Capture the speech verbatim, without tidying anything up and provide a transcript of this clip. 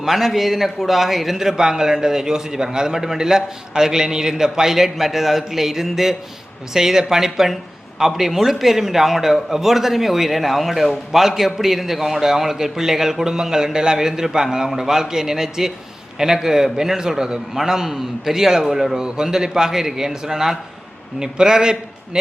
மனவேதனை கூடாக இருந்திருப்பாங்கன்றதை யோசிச்சு பாருங்க. அது மட்டும் இல்லை, அதுக்குள்ள இருந்த பைலட், மற்றது அதுக்குள்ளே இருந்து செய்த பணிப்பெண், அப்படி முழு பேரும் அவங்களோட ஒவ்வொருத்தருமே உயிர். என்ன அவங்களோட வாழ்க்கை எப்படி இருந்திருக்கும், அவங்களோட அவங்களுக்கு பிள்ளைகள், குடும்பங்கள் என்றெல்லாம் இருந்திருப்பாங்க. அவங்களோட வாழ்க்கையை நினைச்சு எனக்கு என்னென்னு சொல்கிறது, மனம் பெரிய அளவில் ஒரு கொந்தளிப்பாக இருக்குது. என்ன சொன்னால், நான் நீ பிறரை.